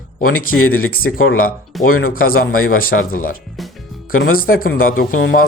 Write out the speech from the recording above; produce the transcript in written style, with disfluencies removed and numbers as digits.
12-7'lik skorla oyunu kazanmayı başardılar. Kırmızı takımda dokunulmaz.